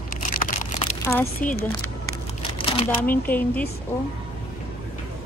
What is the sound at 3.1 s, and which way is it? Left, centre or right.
Speech, centre.